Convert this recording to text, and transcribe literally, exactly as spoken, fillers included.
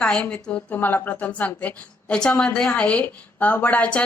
आहे मी तो तुम्हाला प्रथम सांगते. याच्यामध्ये आहे वडाच्या.